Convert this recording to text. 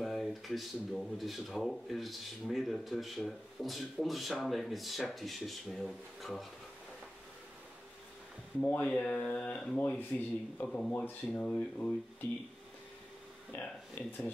Bij het christendom. Het is het hoop, het is het midden tussen onze samenleving is het scepticisme heel krachtig. Mooie, mooie visie. Ook wel mooi te zien hoe die, ja,